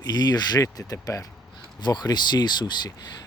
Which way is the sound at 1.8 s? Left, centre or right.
Left.